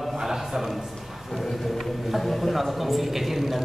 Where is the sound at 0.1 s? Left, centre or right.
Centre.